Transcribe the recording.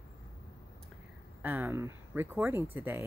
recording today.